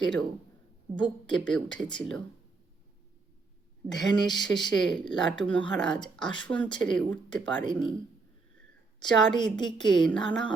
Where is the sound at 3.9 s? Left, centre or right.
Centre.